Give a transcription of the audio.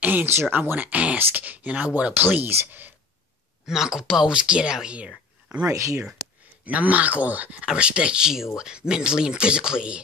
Answer, I want to ask, and I want to please. Michael Bowes, get out here. I'm right here. Now, Michael, I respect you, mentally and physically.